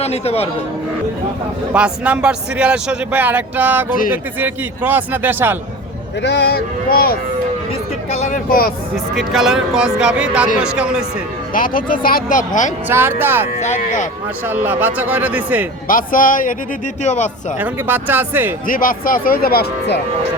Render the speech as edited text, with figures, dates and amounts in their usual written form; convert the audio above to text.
নিতে পারবে। 5 নাম্বার সিরিয়ালের সজীব ভাই আরেকটা গরু দেখতেছি, এটা কি ক্রস না দেশাল? এটা ক্রস, বিস্কিট কালারের ক্রস। বিস্কিট কালারের ক্রস গাভী। দাঁত বয়স কেমন হয়েছে? দাঁত হচ্ছে 4 দাঁত ভাই। 4 দাঁত? 4 দাঁত। মাশাআল্লাহ। বাচ্চা কয়টা দিছে? বাচ্চা এটি দ্বিতীয় বাচ্চা। এখন কি বাচ্চা আছে? জি বাচ্চা আছে, ওই যে বাচ্চা।